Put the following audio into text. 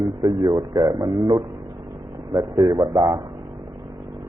ประโยชน์แก่มนุษย์ และเทวดา